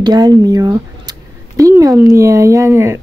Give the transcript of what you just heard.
Gelmiyor. Bilmiyorum niye yani.